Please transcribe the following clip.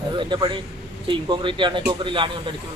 എന്റെ പണി കോൺക്രീറ്റ് ആണെങ്കിൽ കോൺക്രീറ്റ് ആണി കൊണ്ട് അടിച്ചു.